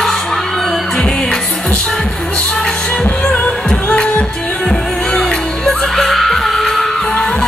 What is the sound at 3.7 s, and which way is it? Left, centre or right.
Music, centre.